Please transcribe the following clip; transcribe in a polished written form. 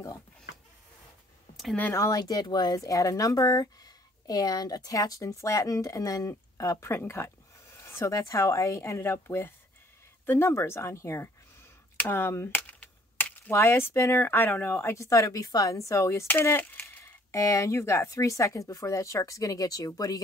And then all I did was add a number and attached and flattened and then print and cut. So that's how I ended up with the numbers on here. Why a spinner? I don't know. I just thought it'd be fun. So you spin it and you've got 3 seconds before that shark's going to get you. What are you